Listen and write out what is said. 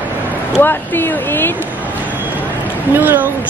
What do you eat? Noodles.